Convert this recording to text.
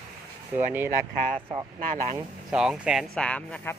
ตัวนี้ราคาหน้าหลัง 203,000นะครับ